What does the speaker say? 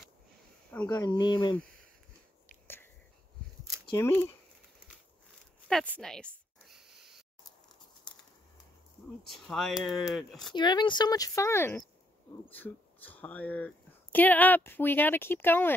I'm going to name him Jimmy. That's nice. I'm tired. You're having so much fun. I'm too tired. Get up. We got to keep going.